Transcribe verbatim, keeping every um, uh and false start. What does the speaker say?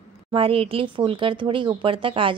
हमारी इडली फूल कर थोड़ी ऊपर तक आ।